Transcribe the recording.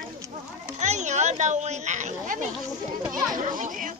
Nó nhỏ đầu mày này.